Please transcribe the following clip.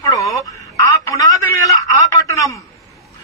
ఆ పునాదులు గల ఆ పట్టణం.